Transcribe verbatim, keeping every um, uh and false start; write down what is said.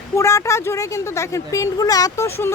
পুরাটা জুড়ে কিন্তু দেখেন প্রিন্টগুলো এত সুন্দর।